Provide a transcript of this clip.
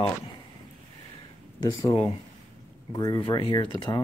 This little groove right here at the top.